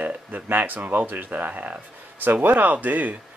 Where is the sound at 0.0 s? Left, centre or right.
Right.